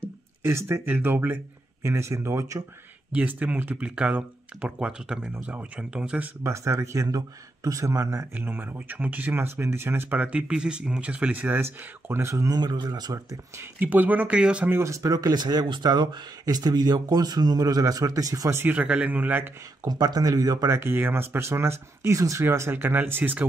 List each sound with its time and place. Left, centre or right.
0.0 s speech: right
3.1 s speech: centre
6.4 s speech: right
8.4 s speech: right
12.4 s speech: right
13.6 s speech: right
14.7 s speech: right
15.9 s speech: right
18.6 s speech: right
19.9 s speech: right
20.7 s speech: right